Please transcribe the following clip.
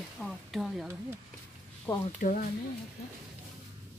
Odol ya Allah ya. Kok odol anu apa?